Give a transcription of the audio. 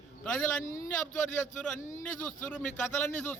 ప్రజలు అన్నీ అబ్జర్వ్ చేస్తున్నారు, అన్నీ చూస్తున్నారు, మీ కథలన్నీ చూస్తున్నారు.